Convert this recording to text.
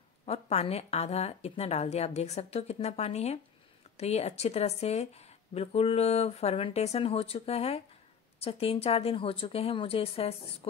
और पानी आधा इतना डाल दिया। आप देख सकते हो कितना पानी है। तो ये अच्छी तरह से बिल्कुल फर्मेंटेशन हो चुका है। अच्छा, 3-4 दिन हो चुके हैं मुझे इसको।